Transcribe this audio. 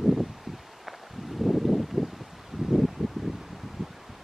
(no speech)